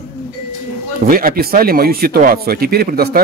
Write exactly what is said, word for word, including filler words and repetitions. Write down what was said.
Вы описали мою ситуацию, а теперь предоставьте.